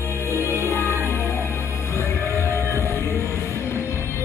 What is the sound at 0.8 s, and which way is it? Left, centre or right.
Music, right.